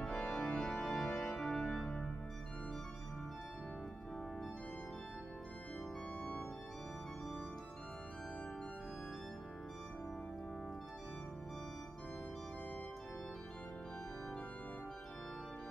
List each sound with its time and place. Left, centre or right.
0.0 s organ: centre
1.2 s music: centre
1.9 s organ: centre